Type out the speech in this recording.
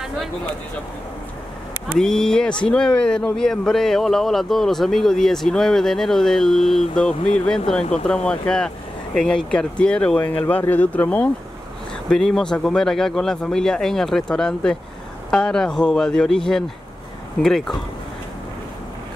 19 de noviembre, hola, hola a todos los amigos, 19 de enero del 2020 nos encontramos acá en el Cartier o en el barrio de Outremont. Vinimos a comer acá con la familia en el restaurante Arahova de origen greco.